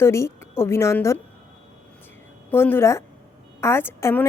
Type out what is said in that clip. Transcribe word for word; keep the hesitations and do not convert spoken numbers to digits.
আন্তরিক অভিনন্দন। বন্ধুরা, আজ এমন।